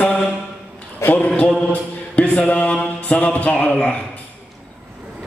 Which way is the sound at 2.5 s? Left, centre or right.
Left.